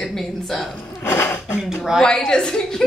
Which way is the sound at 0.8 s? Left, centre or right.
Left.